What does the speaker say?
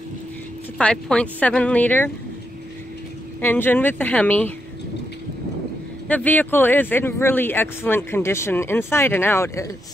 It's a 5.7 liter engine with the Hemi. The vehicle is in really excellent condition inside and out.